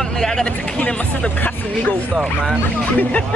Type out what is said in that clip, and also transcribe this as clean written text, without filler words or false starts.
Nigga, I got the tequila in my system, Casamigos up, man.